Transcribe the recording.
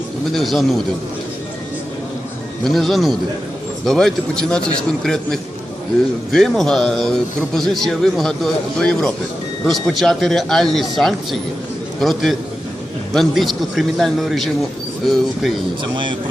Мене занудило. Мене занудило. Давайте починати з конкретних вимога, пропозиція, вимога до Європи. Розпочати реальні санкції проти бандитсько-кримінального режиму в Україні. Це ми.